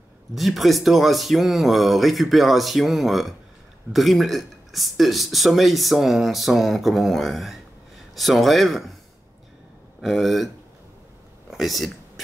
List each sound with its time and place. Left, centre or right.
0.3 s speech: centre
10.0 s speech: centre
11.5 s speech: centre